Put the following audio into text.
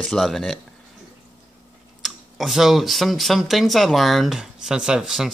Loving it. So some things I learned since